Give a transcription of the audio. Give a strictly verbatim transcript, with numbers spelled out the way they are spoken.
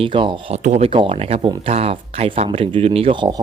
ก็ขอตัวไปก่อนนะครับผมถ้าใครฟังมาถึงจุดๆนี้ก็ขอ